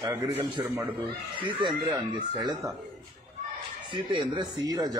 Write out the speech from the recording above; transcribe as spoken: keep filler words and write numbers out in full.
Agriculture ಮಾಡೋದು. ಸೀತೆ ಅಂದ್ರೆ ಹಂಗೆ ಸೆಳೆತ, ಸೀತೆ ಅಂದ್ರೆ ಸೀರ.